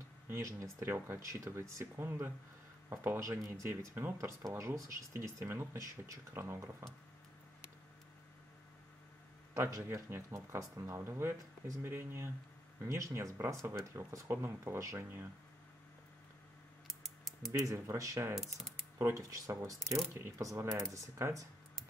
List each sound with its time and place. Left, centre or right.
0.3 s speech: right
9.5 s a man's voice: right
16.8 s mechanisms: centre
17.5 s speech: right
18.3 s speech: centre
18.9 s speech: right